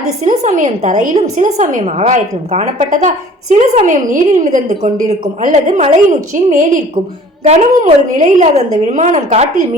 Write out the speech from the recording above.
அது சில சமயம் தரையிலும் சில சமயம் ஆகாயத்திலும் காணப்பட்டதா, சில சமயம் நீரில் மிதந்து கொண்டிருக்கும் அல்லது மலையின் உச்சியின் மேலிருக்கும். கனமும் ஒரு நிலையில்லாத அந்த விமானம் காட்டில்.